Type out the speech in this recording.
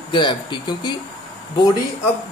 gravity, क्योंकि body अब।